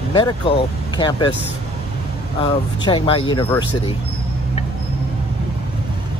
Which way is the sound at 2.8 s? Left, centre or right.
Centre.